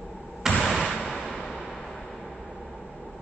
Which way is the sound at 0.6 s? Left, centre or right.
Centre.